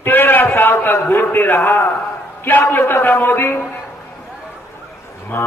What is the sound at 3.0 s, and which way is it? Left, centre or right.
Mantra, left.